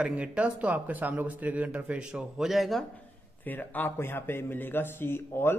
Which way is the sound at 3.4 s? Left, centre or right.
Left.